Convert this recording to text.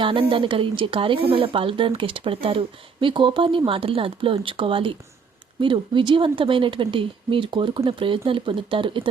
ఆనందాన్ని కలిగించే కార్యక్రమాల్లో పాల్గొనడానికి ఇష్టపడతారు. మీ కోపాన్ని, మాటలను అదుపులో ఉంచుకోవాలి. మీరు విజయవంతమైనటువంటి మీరు కోరుకున్న ప్రయోజనాలు పొందుతారు.